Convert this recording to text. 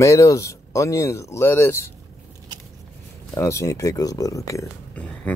Tomatoes, onions, lettuce. I don't see any pickles, but who cares?